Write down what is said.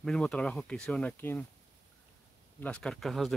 Mismo trabajo que hicieron aquí en las carcasas de